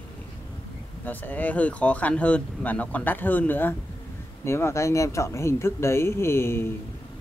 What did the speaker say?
nó sẽ hơi khó khăn hơn và nó còn đắt hơn nữa. Nếu mà các anh em chọn cái hình thức đấy thì.